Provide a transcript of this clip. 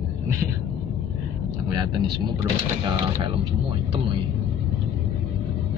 Nih, nggak kelihatan nih, semua pada pakai helm semua, hitam lagi.